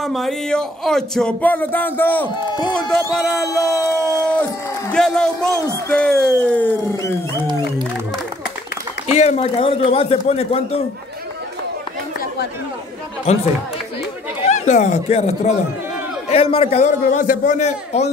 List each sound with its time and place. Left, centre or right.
0.0 s music: centre
9.0 s a man's voice: left
13.3 s a man's voice: left